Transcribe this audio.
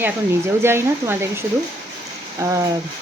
এখন নিজেও যাই না, তোমাদেরকে শুধু।